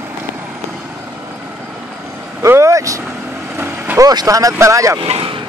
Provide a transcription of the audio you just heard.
Oxe! Oxe, tô remédio pra lá, diabo.